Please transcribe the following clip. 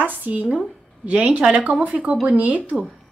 Lacinho. Gente, olha como ficou bonito.